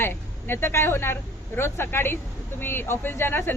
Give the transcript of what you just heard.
नाही तर काय होणार, रोज सकाळी तुम्ही ऑफिस जाणार.